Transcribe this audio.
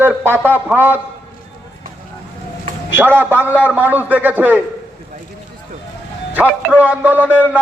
পাতা ফাঁদ সারা বাংলার মানুষ দেখেছে। ছাত্র আন্দোলনের।